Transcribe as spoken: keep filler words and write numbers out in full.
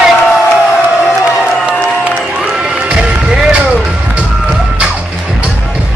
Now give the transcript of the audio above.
Thank you.